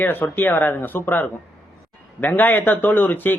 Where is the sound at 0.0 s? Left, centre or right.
Left.